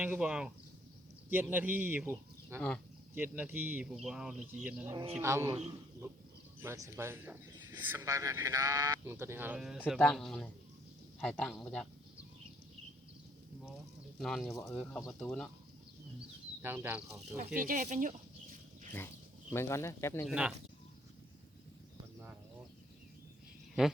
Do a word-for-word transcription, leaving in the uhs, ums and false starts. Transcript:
ยังคือบ่เอาเจ็ดนาทีผู้ อ่ะ เจ็ดนาทีผู้บ่เอาเลยสิเฮ็ดอะไรมันสิ เอาบ่สบาย สบายไหมพี่น้อง ตอนนี้เอา คือตั้งนี่ถ่ายตั้งบ่จัก บ่ นอนอยู่บ่เออเข้าประตูเนาะ ดังดังของตัว โอเค พี่จะให้เป็นอยู่ เบิ่งก่อนเด้อแป๊บหนึง น่ะ คนมาแล้ว ฮะ